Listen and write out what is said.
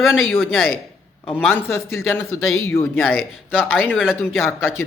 सर्वांना ही योजना आहे. माणसं असतील त्यांनासुद्धा ही योजना आहे. तर ऐन वेळा तुमच्या हक्काचे.